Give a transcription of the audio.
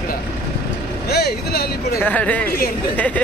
ஏய், இதுல அள்ளி போடு.